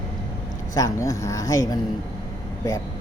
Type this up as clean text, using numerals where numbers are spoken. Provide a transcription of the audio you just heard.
สร้างเนื้อหาให้มัน แบบ